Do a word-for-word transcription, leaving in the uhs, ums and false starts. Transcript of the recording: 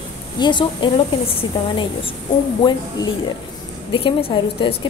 Y eso era lo que necesitaban ellos, un buen líder. Déjenme saber ustedes qué